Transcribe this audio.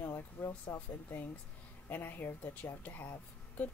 Like real self and things. And I hear that you have to have good